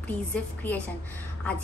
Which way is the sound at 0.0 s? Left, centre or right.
Centre.